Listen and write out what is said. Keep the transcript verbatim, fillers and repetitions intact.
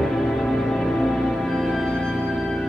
(no speech)